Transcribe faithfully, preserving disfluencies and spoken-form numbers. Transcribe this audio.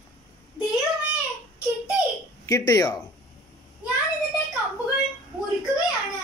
ദൈവമേ, കിട്ടി. കിട്ടിയോ? ഞാൻ ഇതിന്റെ കമ്പുകൾ മുറിക്കുകയാണ്.